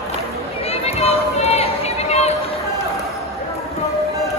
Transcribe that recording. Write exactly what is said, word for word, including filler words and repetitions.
Here we go, Sam. Here we go.